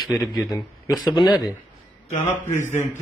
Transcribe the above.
Verib gedin. Yoxsa bu nədir? Cənab prezident.